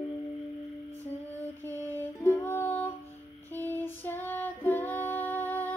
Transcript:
月の汽車が。